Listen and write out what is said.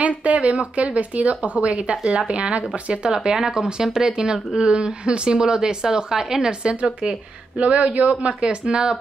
Vemos que el vestido, ojo, voy a quitar la peana, que por cierto la peana como siempre tiene el símbolo de Shadow High en el centro, que lo veo yo más que nada.